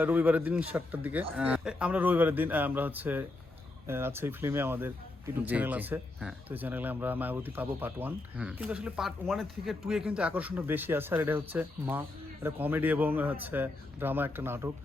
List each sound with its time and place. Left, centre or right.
0.0 s speech: centre